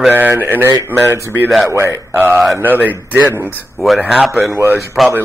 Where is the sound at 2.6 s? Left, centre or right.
Right.